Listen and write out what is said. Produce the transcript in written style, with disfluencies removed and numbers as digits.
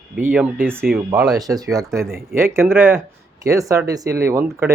BMTC ಭಾಳ ಯಶಸ್ವಿ ಆಗ್ತಾಯಿದೆ. ಏಕೆಂದರೆ KSRTCಯಲ್ಲಿ ಒಂದು ಕಡೆ.